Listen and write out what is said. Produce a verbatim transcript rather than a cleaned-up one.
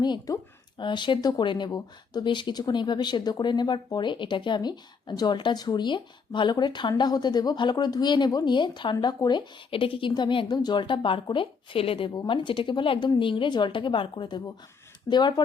একটু সেদ্ধ করে নেব। তো বেশ কিছুক্ষণ এইভাবে সেদ্ধ করে নেবার পরে এটাকে আমি জলটা ঝরিয়ে ভালো করে ঠান্ডা হতে দেবো, ভালো করে ধুয়ে নেব, নিয়ে ঠান্ডা করে এটাকে কিন্তু আমি একদম জলটা বার করে ফেলে দেবো, মানে যেটাকে বলে একদম নিংড়ে জলটাকে বার করে দেবো। দেওয়ার পর।